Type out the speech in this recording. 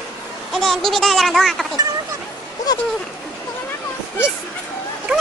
And then, bibili daw ng laruan daw mga kapatid. Sige, tingin ka. Please. Ikaw.